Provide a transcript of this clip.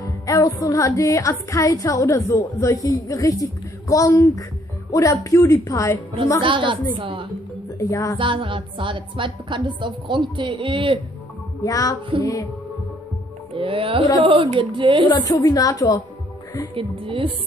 Aerosol HD, Askaita oder so. Solche richtig Gronk oder PewDiePie. Oder so mache ich das nicht. Ja. Sarazar, der zweitbekannteste auf Gronk.de. Ja, okay. Ja, oder Turbinator. Gedisst.